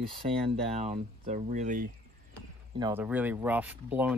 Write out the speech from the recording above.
You sand down the really, you know, the really rough blown